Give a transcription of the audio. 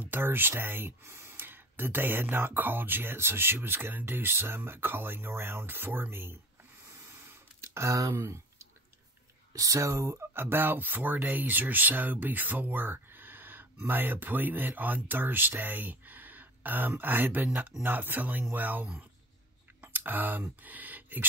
Thursday that they had not called yet, so she was going to do some calling around for me. So about 4 days or so before my appointment on Thursday, I had been not feeling well.